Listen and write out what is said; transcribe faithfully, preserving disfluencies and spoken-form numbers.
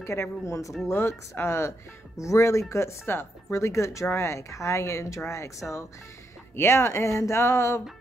At everyone's looks. Uh, really good stuff. Really good drag, high-end drag. So yeah, and uh,